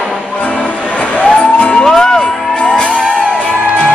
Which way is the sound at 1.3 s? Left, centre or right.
Left.